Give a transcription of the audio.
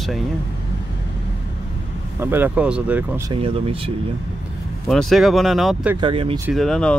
Consegne. Una bella cosa delle consegne a domicilio. Buonasera, buonanotte cari amici della notte.